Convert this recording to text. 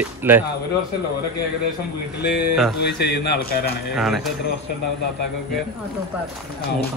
അല്ലേ? ഒരു വർഷമല്ല, ഓരൊക്കെ ഏകദേശം വീട്ടില് പോയി ചെയ്യുന്ന ആൾക്കാരാണ്. ഏകദേശം എത്ര വർഷം ഉണ്ടാവും താത്താക്കൊക്കെ?